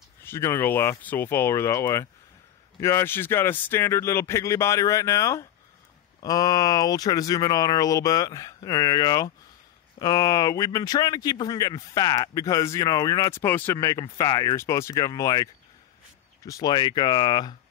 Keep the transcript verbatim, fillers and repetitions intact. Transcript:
She's gonna go left, so we'll follow her that way. Yeah, she's got a standard little piggly body right now. Uh, we'll try to zoom in on her a little bit. There you go. Uh, we've been trying to keep her from getting fat because, you know, you're not supposed to make them fat. You're supposed to give them, like, just like, uh,